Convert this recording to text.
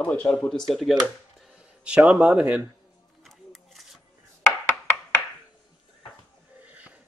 I might try to put this set together. Sean Monahan.